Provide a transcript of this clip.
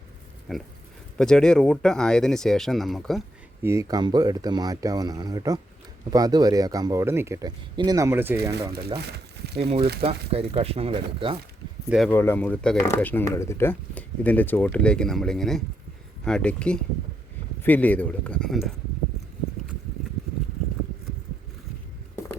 കണ്ടോ? അപ്പോൾ ചെടി റൂട്ട് ആയതിന് ശേഷം നമുക്ക് ഈ കമ്പ് എടുത്ത് മാറ്റാവുന്നതാണ് കേട്ടോ. അപ്പോൾ അതുവരെ ആ കമ്പ് അവിടെ നിൽക്കട്ടെ. ഇനി നമ്മൾ ചെയ്യേണ്ടതുണ്ടല്ലോ, ഈ മുഴുത്ത കരിക്കഷ്ണങ്ങൾ എടുക്കുക. ഇതേപോലുള്ള മുഴുത്ത കരിക്കഷ്ണങ്ങൾ എടുത്തിട്ട് ഇതിന്റെ ചോട്ടിലേക്ക് നമ്മളിങ്ങനെ അടുക്കി ഫില്ല് ചെയ്ത് കൊടുക്കുക. കണ്ടോ?